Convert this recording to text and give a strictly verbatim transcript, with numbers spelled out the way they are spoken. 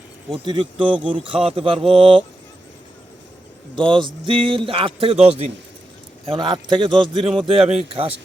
অতিরিক্ত গরু খাওয়াতে পারবো দশ দিন, আট থেকে দশ দিন। এখন আট থেকে দশ দিনের মধ্যে আমি ঘাস।